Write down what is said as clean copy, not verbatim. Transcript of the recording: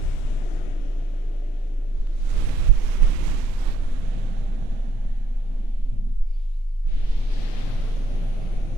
(no speech)